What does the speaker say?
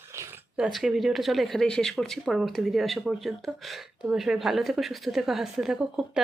তো আজকে ভিডিওটা চলো এখানেই শেষ করছি। পরবর্তী ভিডিও আসা পর্যন্ত তোমরা সবাই ভালো থেকো, সুস্থ থেকো, হাসতে থাকো। খুব।